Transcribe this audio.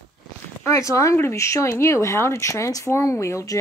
Alright, so I'm going to be showing you how to transform Wheeljack.